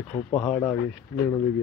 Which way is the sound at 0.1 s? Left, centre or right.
Centre.